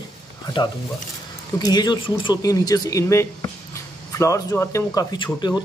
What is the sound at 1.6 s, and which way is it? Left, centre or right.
Speech, centre.